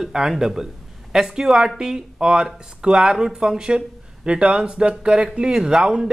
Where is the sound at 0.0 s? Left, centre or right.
Centre.